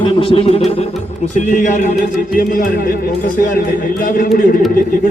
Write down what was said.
മുസ്ലിമുണ്ട്, മുസ്ലിം ലീഗുകാരുണ്ട്, CPM-കാരുണ്ട്, കോൺഗ്രസ്സുകാരുണ്ട്, എല്ലാവരും കൂടി ഒരുമിച്ച്.